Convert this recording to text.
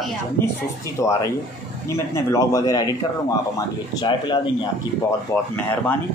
नहीं सुस्ती तो आ रही है। नहीं मैं इतने व्लॉग वगैरह एडिट कर लूँगा, आप हमारे लिए चाय पिला देंगे, आपकी बहुत बहुत मेहरबानी।